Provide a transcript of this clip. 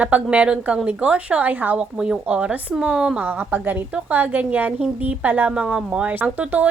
Na pag meron kang negosyo ay hawak mo yung oras mo, makakapag ganito ka, ganyan. Hindi pala, mga Mars. Ang totoo.